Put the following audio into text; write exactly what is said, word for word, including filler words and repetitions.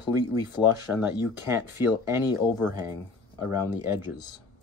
Completely flush and that you can't feel any overhang around the edges.